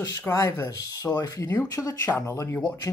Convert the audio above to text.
Subscribers, so if you're new to the channel and you're watching